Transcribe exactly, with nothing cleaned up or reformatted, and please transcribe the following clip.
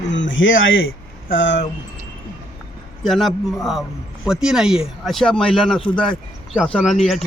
हे आहे, अ, ज्यांना अ, पती नाही आहे, अशा महिलांनासुद्धा शासनाने या ठिकाणी.